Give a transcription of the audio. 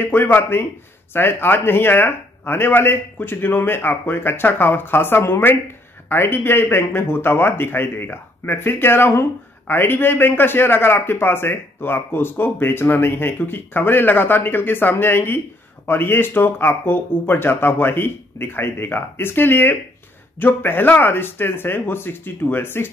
कोई बात नहीं, शायद आज नहीं आया, आने वाले कुछ दिनों में आपको एक अच्छा खासा movement IDBI bank में होता हुआ दिखाई देगा। मैं फिर कह रहा हूं, आईडीबीआई बैंक का शेयर अगर आपके पास है तो आपको उसको बेचना नहीं है, क्योंकि खबरें लगातार निकल के सामने आएंगी और ये स्टॉक आपको ऊपर जाता हुआ ही दिखाई देगा। इसके लिए जो पहला रेजिस्टेंस है वो 62 है।